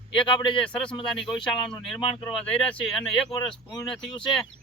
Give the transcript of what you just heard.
એક આપણે જે સરસ મજાની ગૌશાળાનું નિર્માણ કરવા જઈ રહ્યા છીએ અને એક વર્ષ પૂર્ણ થયું છે.